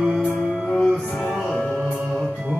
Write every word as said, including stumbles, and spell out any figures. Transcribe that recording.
さと。